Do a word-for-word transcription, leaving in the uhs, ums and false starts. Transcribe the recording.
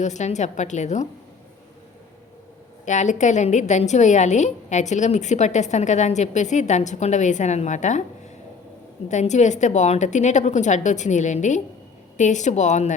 వీడియోస్లో అని చెప్పట్లేదు. యాలక్కాయలండి దంచి వేయాలి. యాక్చువల్గా మిక్సీ పట్టేస్తాను కదా అని చెప్పేసి దంచకుండా వేసాను అనమాట. దంచి వేస్తే బాగుంటుంది. తినేటప్పుడు కొంచెం అడ్డు వచ్చినాయిలేండి, టేస్ట్ బాగుందండి.